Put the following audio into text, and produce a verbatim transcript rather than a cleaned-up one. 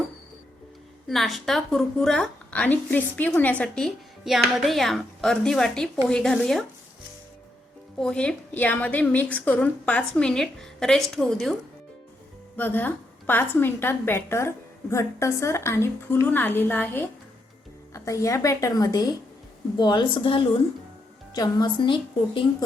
नाश्ता कुरकुरा आणि क्रिस्पी होण्यासाठी यामध्ये या अर्धी वाटी पोहे घालूया. पोहे यामध्ये मिक्स करून पाच मिनिट रेस्ट होऊ देऊ. बघा, पाच मिनिटात बॅटर घट्टसर आणि फुलून आलेला आहे. आता या बॅटरमध्ये बॉल्स घालून चम्मचने कोटिंग.